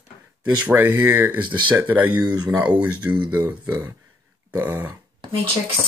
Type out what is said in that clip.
This right here is the set that I use when I always do the Matrix.